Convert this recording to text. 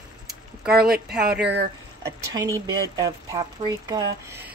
Garlic powder, a tiny bit of paprika.